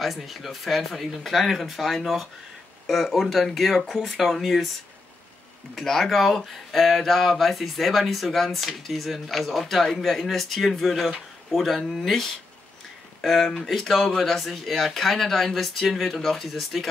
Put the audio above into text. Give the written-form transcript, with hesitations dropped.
Weiß nicht, Fan von irgendeinem kleineren Verein noch. Und dann Georg Kofler und Nils Glagau. Da weiß ich selber nicht so ganz, die sind, also ob da irgendwer investieren würde oder nicht. Ich glaube, dass sich eher keiner da investieren wird und auch diese Sticker.